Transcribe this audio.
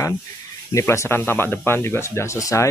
Ini plesteran tampak depan juga sudah selesai.